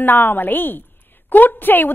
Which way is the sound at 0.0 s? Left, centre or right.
Left.